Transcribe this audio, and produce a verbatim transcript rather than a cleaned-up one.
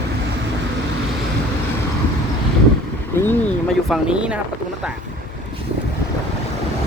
นี่มาอยู่ฝั่งนี้นะครับ ประตูหน้าต่าง